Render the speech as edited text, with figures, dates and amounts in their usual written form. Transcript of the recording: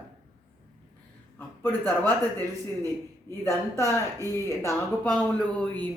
అప్పుడు తర్వాత తెలిసింది ఇదంతా ఈ నాగుపాములు, ఈ